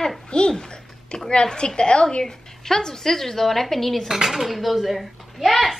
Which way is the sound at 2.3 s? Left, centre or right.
Centre.